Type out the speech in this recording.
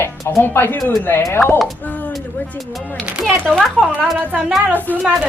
เขาคงไปที่อื่นแล้ว เออ หรือว่าจริงว่าใหม่ เนี่ยแต่ว่าของเราเราจำได้เราซื้อมาแบบ